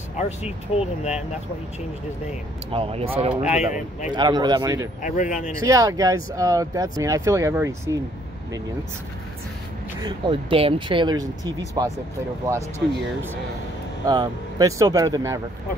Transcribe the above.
RC told him that, and that's why he changed his name. Oh, I guess I don't remember that one. I don't remember that one either. I read it on the internet. So yeah, guys, that's. I mean, I feel like I've already seen Minions. All the damn trailers and TV spots that played over the last 2 years. Yeah. But it's still better than Maverick.